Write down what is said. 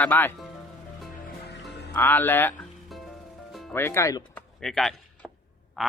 บาย อ่าแหละ เอาไปใกล้ๆลูกใกล้ๆ